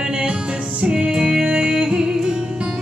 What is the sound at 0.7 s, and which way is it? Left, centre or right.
Music, right.